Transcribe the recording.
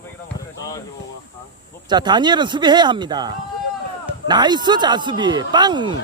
자, 다니엘은 수비해야 합니다. 나이스 자수비. 빵!